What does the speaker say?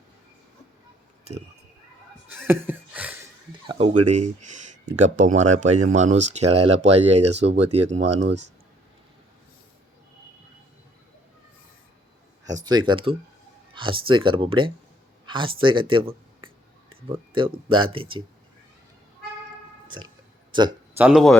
ते बघ. अवघड आहे. गप्पा मारायला पाहिजे माणूस, खेळायला पाहिजे याच्यासोबत एक माणूस. हसतोय का तू? हसतोय का बबड्या? हसतोय का? ते बघ, ते बघ, ते बघ दात त्याचे. चल चल, चाललो बाबा.